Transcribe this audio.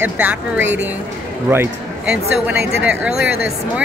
Evaporating. Right. And so when I did it earlier this morning,